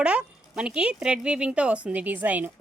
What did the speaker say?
కూడా మనకి థ్రెడ్ వీవింగ్తో వస్తుంది డిజైన్.